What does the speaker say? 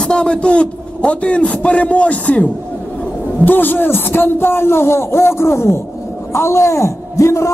З нами тут один з переможців дуже скандального округу, але він.